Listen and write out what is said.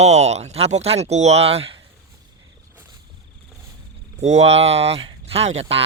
ถ้าพวกท่านกลัว ข้าวจะตาย